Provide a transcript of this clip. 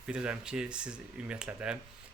Bilirəm ki, siz ümumiyyətlə də.